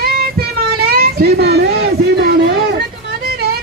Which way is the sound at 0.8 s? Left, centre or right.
Right.